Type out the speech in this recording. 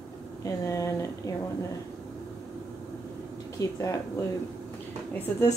And then you're wanting to keep that loop. Okay, so this